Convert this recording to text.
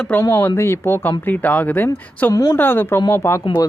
Promo வந்து இப்போது complete ஆகுது. ஸோ மூன்றாவது ப்ரோமோ பார்க்கும்போது.